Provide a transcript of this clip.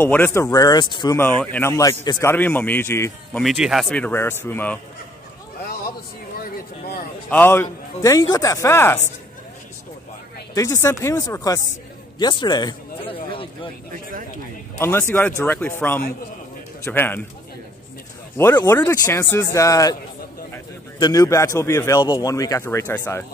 What is the rarest Fumo? And I'm like, it's got to be Momiji. Momiji has to be the rarest Fumo. Well, I'll see you tomorrow. Oh, dang, you got that fast. They just sent payments requests yesterday. That is really good. Exactly. Unless you got it directly from Japan. What are the chances that the new batch will be available 1 week after Reitaisai?